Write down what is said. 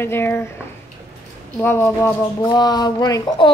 There. Blah, blah, blah, blah, blah. Running all.